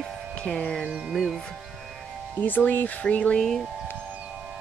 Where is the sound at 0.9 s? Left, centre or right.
Centre.